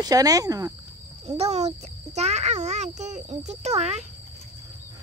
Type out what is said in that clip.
Sợ nè. Đâu cha ăn à, chứ tôi.